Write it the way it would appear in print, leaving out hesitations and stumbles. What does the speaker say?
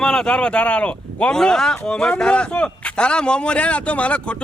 હજાર વધારે આલો. ગોમનો તારા મોમો રે, આ તો મારા ખોટું.